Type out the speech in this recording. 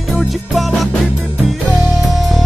De falar que me pirou.